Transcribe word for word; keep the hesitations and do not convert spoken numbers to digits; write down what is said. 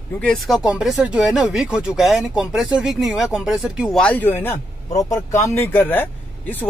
क्योंकि इसका कंप्रेसर जो है ना वीक हो चुका है, यानी कंप्रेसर वीक नहीं हुआ है, कंप्रेसर की वाल जो है ना प्रॉपर काम नहीं कर रहा है, इस।